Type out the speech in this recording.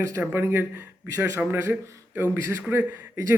ট্যাম্পারিংয়ের বিষয় সামনে আসে এবং বিশেষ করে এই যে।